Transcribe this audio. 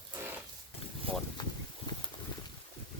หมด